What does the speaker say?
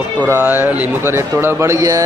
हो रहा है, लीमू का रेट थोड़ा बढ़ गया है।